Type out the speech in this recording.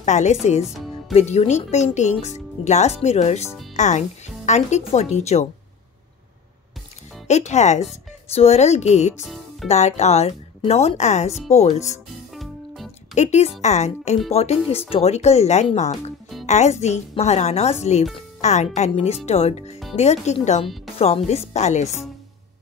Palaces with unique paintings, glass mirrors and antique furniture. It has swirl gates that are known as poles. It is an important historical landmark as the Maharanas lived and administered their kingdom from this palace.